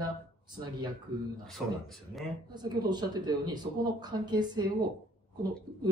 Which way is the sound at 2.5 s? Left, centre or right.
Centre.